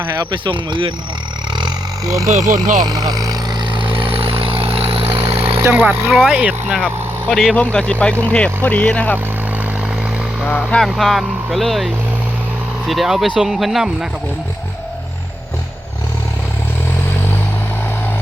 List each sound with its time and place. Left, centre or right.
0.2 s speech: right
2.1 s speech: right
3.7 s vehicle: right
5.6 s speech: right
6.1 s speech: centre
6.7 s speech: centre
7.5 s speech: centre
10.6 s speech: centre
12.9 s speech: centre